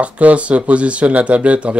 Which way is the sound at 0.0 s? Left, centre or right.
Right.